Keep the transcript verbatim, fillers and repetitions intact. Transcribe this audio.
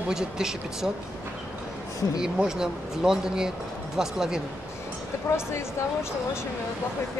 Будет тысяча пятьсот, и можно в Лондоне два с половиной. Это просто из-за того, что очень плохой.